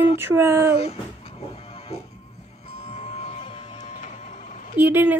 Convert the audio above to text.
Intro. You didn't.